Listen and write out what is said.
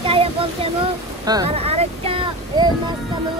বল কেন? আর আরেকটা এই মাঝখানে।